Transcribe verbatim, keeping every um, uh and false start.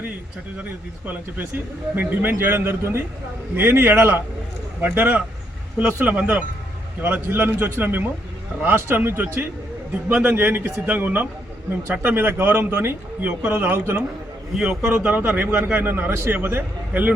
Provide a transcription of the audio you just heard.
చట్ట చర్యలు తీసుకోవాలని చెప్పేసి మేము డిమాండ్ చేయడం జరుగుతుంది. లేని ఎడల వడ్డెర కులస్తులం అందరం ఇవాళ జిల్లా నుంచి వచ్చిన మేము రాష్ట్రం నుంచి వచ్చి దిగ్బంధం చేయడానికి సిద్ధంగా ఉన్నాం. మేము చట్టం మీద గౌరవంతో ఈ ఒక్కరోజు ఆగుతున్నాం. ఈ ఒక్కరోజు తర్వాత రేపు కనుక ఆయన అరెస్ట్ చేయకపోతే ఎల్లుండి.